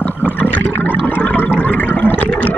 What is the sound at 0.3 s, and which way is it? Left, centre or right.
Water, left.